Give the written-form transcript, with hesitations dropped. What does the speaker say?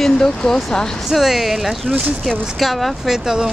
Viendo cosas. Eso de las luces que buscaba fue todo.